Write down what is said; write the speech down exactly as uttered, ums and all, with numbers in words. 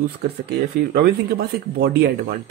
Use कर सके, या फिर रॉबिन सिंह के पास एक बॉडी एडवांटेज।